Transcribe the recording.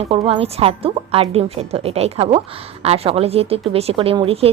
করবো আমি ছাতু আর ডিম সেদ্ধ, এটাই খাবো। আর সকালে যেহেতু একটু বেশি করে মুড়ি খেয়ে।